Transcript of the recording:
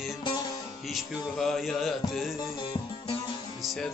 Hiçbir hayatı.